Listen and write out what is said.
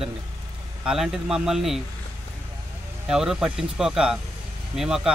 అలాంటిది మమ్మల్ని ఎవరూ పట్టించుకోక మేము ఒక.